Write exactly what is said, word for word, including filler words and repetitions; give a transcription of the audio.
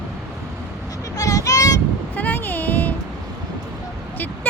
사랑해.